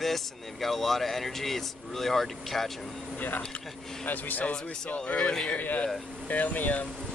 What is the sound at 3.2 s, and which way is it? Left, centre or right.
Speech, left.